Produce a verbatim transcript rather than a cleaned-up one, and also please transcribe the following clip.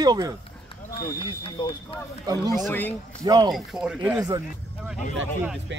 Over here. So he's the most Elusive. annoying Yo, fucking quarterback. It is a That team disbanded.